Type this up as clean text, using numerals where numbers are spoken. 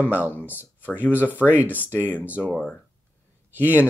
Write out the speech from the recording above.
Mountains, for he was afraid to stay in Zoar. He and